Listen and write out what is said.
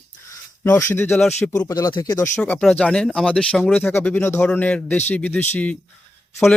নরসিংদী জেলার শিবপুর উপজেলা থেকে। দর্শক, আপনারা জানেন আমাদের সংগ্রহে থাকা বিভিন্ন ধরনের দেশি বিদেশি ফলের।